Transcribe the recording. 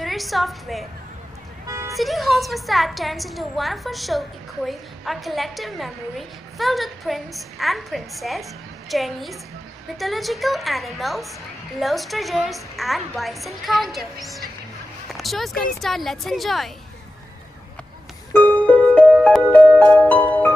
Software. City Hall's facade turns into a wonderful show echoing our collective memory filled with prince and princess, journeys, mythological animals, lost treasures, and wise encounters. The show is going to start. Let's enjoy.